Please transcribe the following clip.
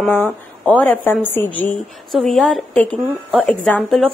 Or FMCG. So we are taking an example of